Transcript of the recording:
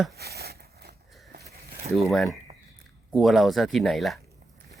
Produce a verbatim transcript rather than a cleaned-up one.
ดูมัน กลัวเราซะที่ไหนล่ะ